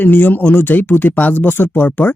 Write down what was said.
নিয়ম অনুযায়ী প্রতি 5 বছর পর পর।